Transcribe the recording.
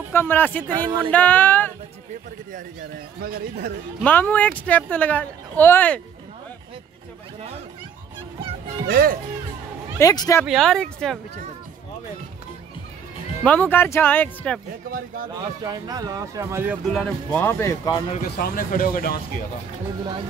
का मरासी तरीन मुंडा। बच्चे पेपर की तैयारी कर रहे हैं मगर इधर मामू एक स्टेप तो लगा। ओए एक स्टेप यार, एक स्टेप मामू कर छा एक स्टेप। एक बार लास्ट टाइम ना, लास्ट टाइम अली अब्दुल्ला ने वहां पे कॉर्नर के सामने खड़े होकर डांस किया था।